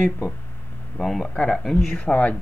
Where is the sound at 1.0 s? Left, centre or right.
Centre.